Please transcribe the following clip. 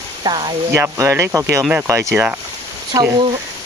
大啊！入呢個叫咩季節啦？秋。